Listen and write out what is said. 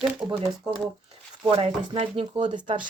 Цим обов'язково впораєтесь. На дні колоди старший.